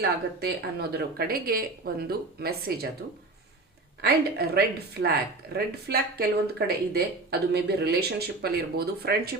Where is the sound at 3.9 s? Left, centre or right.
Right.